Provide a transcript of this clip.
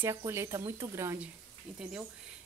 A colheita muito grande, entendeu?